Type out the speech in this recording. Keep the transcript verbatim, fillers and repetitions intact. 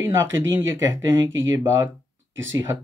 नाक़िदीन ये कहते हैं कि ये बात किसी हद।